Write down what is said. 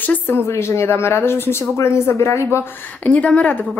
Wszyscy mówili, że nie damy rady, żebyśmy się w ogóle nie zabierali, bo nie damy rady po